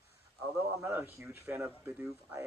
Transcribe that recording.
Although I'm not a huge fan of Bidoof, I